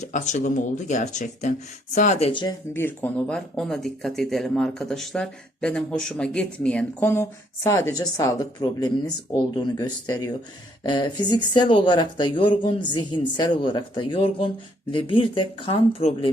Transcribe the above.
Açılım oldu gerçekten. Sadece bir konu var. Ona dikkat edelim arkadaşlar. Benim hoşuma gitmeyen konu sadece sağlık probleminiz olduğunu gösteriyor. Fiziksel olarak da yorgun, zihinsel olarak da yorgun ve bir de kan problemi.